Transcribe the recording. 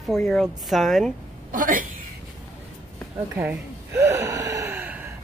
4-year-old son. Okay.